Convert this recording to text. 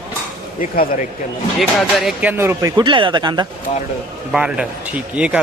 1091. 1091 रुपये. कुठला आहे दादा कांदा? बार्ड. बार्ड, ठीक. एक.